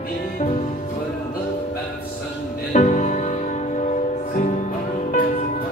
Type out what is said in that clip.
Me, what I love about Sunday. Sing along as the